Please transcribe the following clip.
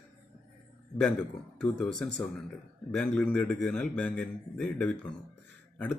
Bank account 2700. பேங்க்லேருந்து எடுக்கிறதுனால bank வந்து டெபிட் பண்ணுவோம். அடுத்து.